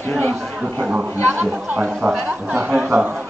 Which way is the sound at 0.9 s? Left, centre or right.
Right.